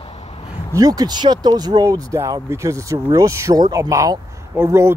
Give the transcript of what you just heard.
You could shut those roads down because it's a real short amount of road.